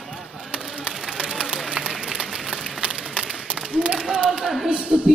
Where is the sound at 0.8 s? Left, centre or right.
Centre.